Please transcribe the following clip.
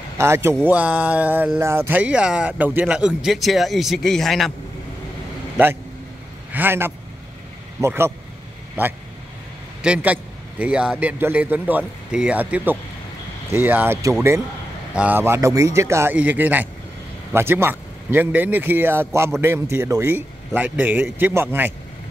Chủ là thấy đầu tiên là ưng chiếc xe Iseki 2 năm. Đây, 2 năm 10. Đây, trên kênh thì điện cho Lê Tuấn Đón thì tiếp tục thì chủ đến và đồng ý chiếc Iseki này và chiếc mặc. Nhưng đến khi qua một đêm thì đổi ý lại để chiếc mặc này.